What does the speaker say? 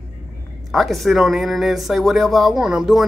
I can sit on the internet and say whatever I want. I'm doing